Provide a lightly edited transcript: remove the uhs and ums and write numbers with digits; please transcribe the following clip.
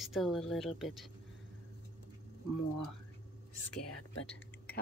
Still a little bit more scared, but.